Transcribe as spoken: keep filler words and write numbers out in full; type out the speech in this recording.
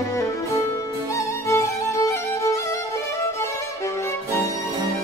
(no speech)